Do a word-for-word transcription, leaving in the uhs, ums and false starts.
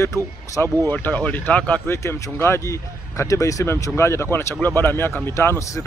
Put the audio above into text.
Kwa sababu walitaka tuweke mchungaji, katiba iseme mchungaji atakuwa anachaguliwa baada ya miaka mitano. Sisi.